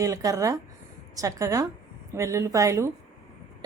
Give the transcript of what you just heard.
జీలకర్ర, చక్కగా వెల్లుల్లిపాయలు.